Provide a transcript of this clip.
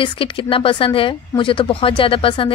Biscuit कितना पसंद है, मुझे तो बहुत ज़्यादा पसंद है।